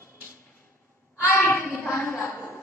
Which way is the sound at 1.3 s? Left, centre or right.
Left.